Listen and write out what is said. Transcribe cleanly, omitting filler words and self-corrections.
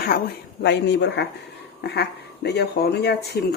ค่ะโอ้ยไหลนี้บ่ค่ะนะคะเดี๋ยวจะขออนุญาตชิม